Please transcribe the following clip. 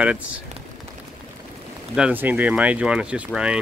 But it doesn't seem to be a major one, it's just rain.